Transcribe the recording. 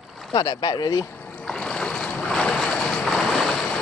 Not that bad really.